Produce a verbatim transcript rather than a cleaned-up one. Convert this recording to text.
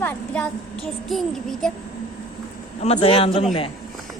Var biraz keskin gibiydi. Ama dayandım de.